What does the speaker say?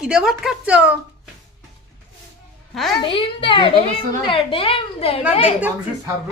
কি দিয়ে ভাত খাচ্ছ? হ্যাঁ, ডিম দে, ডিম দে, ডিম দে, না, দেখতে পাচ্ছি।